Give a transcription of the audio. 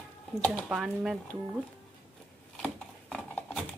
Japan में दूध।